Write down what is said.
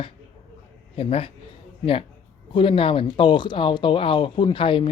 เห็นไหม เนี่ยหุ้นเวียดนามเหมือนโตเอาโตเอาหุ้นไทย